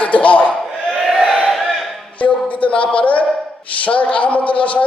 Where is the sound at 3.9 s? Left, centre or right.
Left.